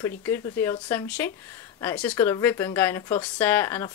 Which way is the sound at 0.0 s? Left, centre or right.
Centre.